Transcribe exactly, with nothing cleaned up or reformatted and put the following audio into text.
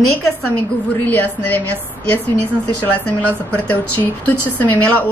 Nekaj sta mi govorili, jaz ne vem, jaz, jaz ju nisem slišala, jaz sem imela zaprte oči. Tudi če sem imela.